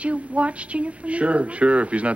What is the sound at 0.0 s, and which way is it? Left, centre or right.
Speech, right.